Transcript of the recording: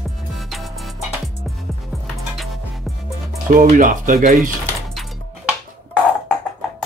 So what we're after, guys.